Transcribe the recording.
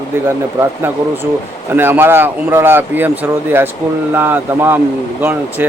પરવરદિગારને પ્રાર્થના કરું છું. અને અમારા ઉમરાળા પીએમ સર્વોદય હાઈસ્કૂલના તમામ ગણ છે.